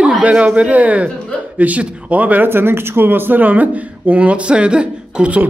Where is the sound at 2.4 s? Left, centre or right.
Right.